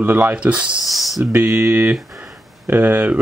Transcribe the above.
like to be.